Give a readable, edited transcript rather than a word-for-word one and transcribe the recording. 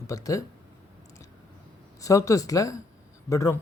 10. South வெஸ்ட்டில் bedroom.